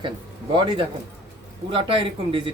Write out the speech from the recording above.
দেখেন বডি দেখেন, পুরাটা এরকম ডিজিটাল।